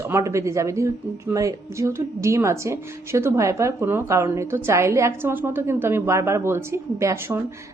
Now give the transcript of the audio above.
জমাট বেঁধে যাবে। মানে যেহেতু ডিম আছে সেহেতু ভয় পাওয়ার কোনো কারণ নেই। তো চাইলে 1 চামচ মতো কিন্তু আমি বারবার বলছি বেসন।